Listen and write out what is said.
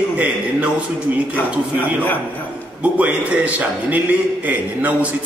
Ẹ̀ ní náwó sójú yín kẹ́ ẹ tó fi ríran. Gbogbo ẹ̀yin tẹ́ ẹ ṣàmì nílé, ẹ̀ ní náwó sí.